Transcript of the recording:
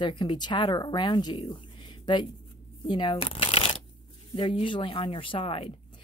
There can be chatter around you, but, you know, they're usually on your side.